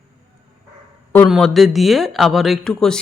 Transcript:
ওর মধ্যে দিয়ে আবারও একটু কষিয়ে।